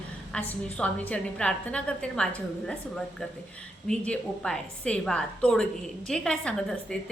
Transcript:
अशी मी स्वामीचरणी प्रार्थना करते आणि माझ्या व्हिडिओला सुरुवात करते. मी जे उपाय, सेवा, तोडगे जे काय सांगत असते.